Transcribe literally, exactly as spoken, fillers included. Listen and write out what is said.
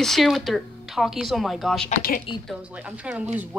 Here with their Takis. Oh my gosh, I can't eat those. Like, I'm trying to lose weight.